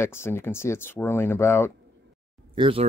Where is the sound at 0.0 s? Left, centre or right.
Centre.